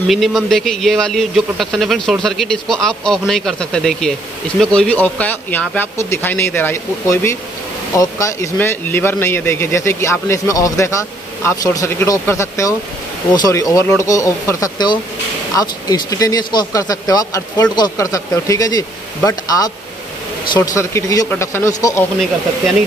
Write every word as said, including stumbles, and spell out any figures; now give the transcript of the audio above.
Minimum देखिए ये वाली जो प्रोटेक्शन है friend short circuit, इसको आप ऑफ नहीं कर सकते। देखिए इसमें कोई भी ऑफ का यहाँ पे आपको दिखाई नहीं दे रहा है, कोई भी ऑफ का इसमें लीवर नहीं है। देखिए जैसे कि आपने इसमें ऑफ देखा, आप short circuit of कर सकते हो, वो सॉरी ओवरलोड को ऑफ कर सकते हो, आप इंस्टेंटेनियस को ऑफ कर सकते हो, आप अर्थ फॉल्ट को ऑफ कर सकते हो, ठीक है जी। बट आप शॉर्ट सर्किट की जो प्रोटेक्शन है उसको ऑफ नहीं कर सकते, यानी।